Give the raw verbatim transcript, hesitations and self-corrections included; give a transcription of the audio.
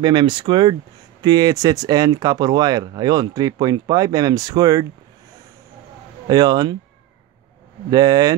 millimeters squared T H H N copper wire. Ayun, three point five millimeters squared. Ayun. Then,